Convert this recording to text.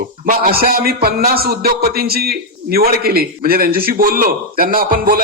मग अशा आम्ही 50 उद्योगपतींची निवड केली, म्हणजे त्यांच्याशी बोललो, त्यांना आपण बोलायला.